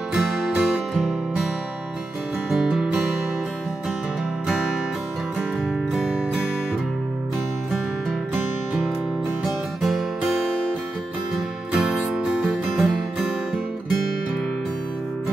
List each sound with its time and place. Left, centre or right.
0.1 s music: centre
2.5 s music: centre
9.4 s music: centre
11.7 s music: centre